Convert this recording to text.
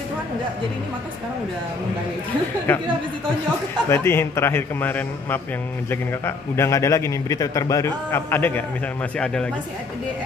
Tuhan enggak, jadi ini mata sekarang udah membaik. Kita habis ditonjok. Berarti yang terakhir kemarin maaf yang ngejelekin kakak udah nggak ada lagi nih berita terbaru, ada nggak? Misalnya masih ada lagi? Masih ada di.